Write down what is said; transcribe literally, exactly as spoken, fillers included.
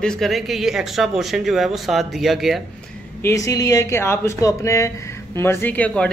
Notice करें कि ये एक्स्ट्रा पोर्शन जो है वो साथ दिया गया। ये इसीलिए है कि आप उसको अपने मर्ज़ी के अकॉर्डिंग।